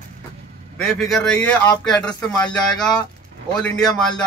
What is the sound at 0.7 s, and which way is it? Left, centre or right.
Speech, centre.